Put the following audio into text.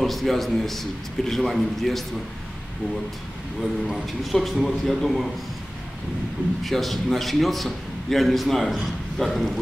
Связанные с переживанием детства, вот, Владимира Ивановича. Ну, собственно, вот я думаю, сейчас начнется. Я не знаю, как она будет.